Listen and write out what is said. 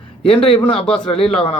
என்று இப்னு அப்பாஸ் ரலியல்லாஹு.